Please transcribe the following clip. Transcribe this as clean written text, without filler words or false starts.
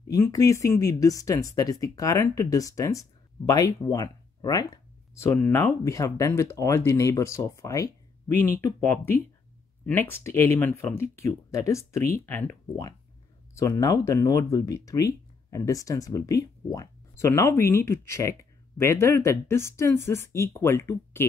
Increasing the distance, that is the current distance, by 1, right? So now we have done with all the neighbors of I. We need to pop the next element from the queue, that is 3 and 1. So now the node will be 3 and distance will be 1. So now we need to check whether the distance is equal to k.